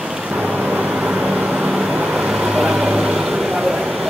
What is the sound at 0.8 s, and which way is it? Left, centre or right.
Vehicle, right.